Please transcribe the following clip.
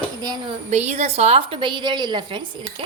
ಇದೇನು ಬೇಯ್ದ soft ಬೇಯ್ದೇಳಿಲ್ಲ friends ಇದಕ್ಕೆ.